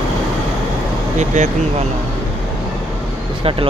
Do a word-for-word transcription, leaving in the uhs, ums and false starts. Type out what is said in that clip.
ये पैकिंग वाला है, इसका।